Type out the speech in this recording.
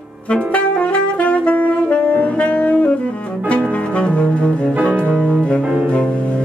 (no speech)